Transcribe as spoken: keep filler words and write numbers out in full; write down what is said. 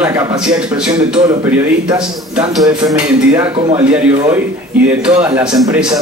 La capacidad de expresión de todos los periodistas, tanto de F M Identidad como del diario Hoy y de todas las empresas.